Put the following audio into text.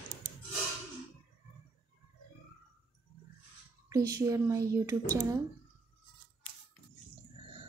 Please share my YouTube channel.